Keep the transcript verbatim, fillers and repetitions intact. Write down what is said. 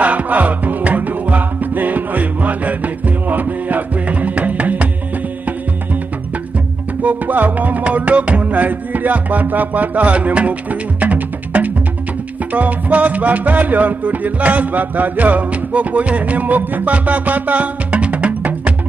Apá ọ̀tún Olúwa nínú ìmọ́lẹ̀ ní kí wọ́n mí àgbé. Gbogbo àwọn ọmọ ológun Nàìjíríà pátápátá ni mo kí. From first battalion to the last battalion, gbogbo yín ni mo kí pátápátá.